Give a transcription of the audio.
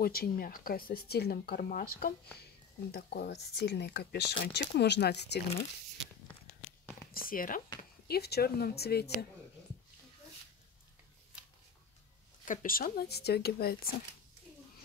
Очень мягкая, со стильным кармашком. Вот такой вот стильный капюшончик. Можно отстегнуть в сером и в черном цвете. Капюшон отстегивается.